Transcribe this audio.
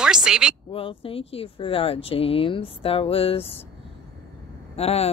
Saving. Well, thank you for that, James. That was